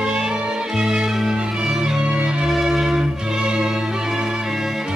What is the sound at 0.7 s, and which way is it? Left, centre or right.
Music, centre.